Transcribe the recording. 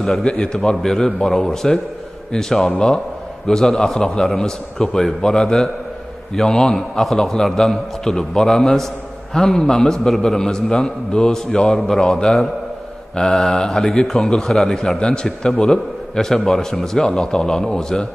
Narsalarga e'tibor berib boraversak, inshaalloh go'zal axloqlarimiz ko'payib boradi, yomon axloqlardan qutulib boramiz. Hammamiz bir-birimiz bilan do'st, yor, birodar, haligi ko'ngil xiraliklardan chetda bo'lib yashab borishimizga Alloh taoloni o'zi.